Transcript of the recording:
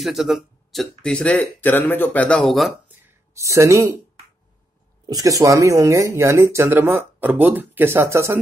तीसरे चरण में जो पैदा होगा, शनि उसके स्वामी होंगे, यानी चंद्रमा और बुध के साथ साथ